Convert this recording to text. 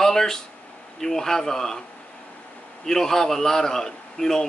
You don't have a lot of, you know,